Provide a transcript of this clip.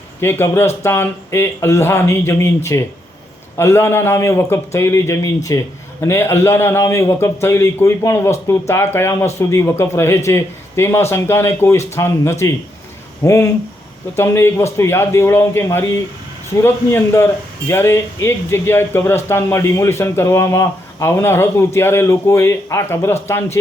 કે કબ્રસ્તાન એ અલ્લાહની જમીન છે, અલ્લાહના નામે વકફ થયેલી જમીન છે અને અલ્લાહના નામે વકફ થયેલી કોઈ પણ વસ્તુ તા કયામત સુધી વકફ રહે છે, તેમાં શંકાને કોઈ સ્થાન નથી. હું તો તમને એક વસ્તુ યાદ દેવડાવું કે મારી સુરતની અંદર જ્યારે એક જગ્યાએ કબ્રસ્તાનમાં ડિમોલિશન કરવામાં આવનાર હતું, ત્યારે લોકોએ આ કબ્રસ્તાન છે.